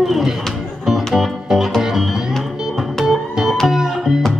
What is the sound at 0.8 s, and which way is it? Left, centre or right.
Music, centre.